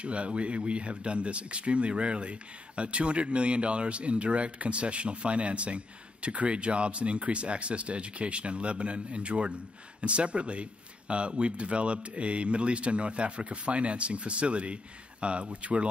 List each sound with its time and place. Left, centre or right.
0.0 s speech: right